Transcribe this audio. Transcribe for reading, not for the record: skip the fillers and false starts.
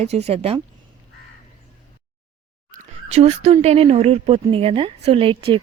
చూసేద్దాం. చూస్తుంటేనే నోరూరిపోతుంది కదా. So late.